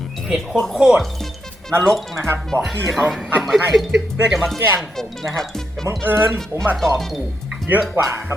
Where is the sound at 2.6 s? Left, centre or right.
Centre.